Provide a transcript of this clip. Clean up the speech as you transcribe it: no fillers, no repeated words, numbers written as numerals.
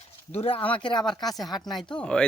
দূরে আমাকে আবার কাছে হাট নাই তো।